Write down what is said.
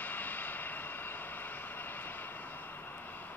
(no speech)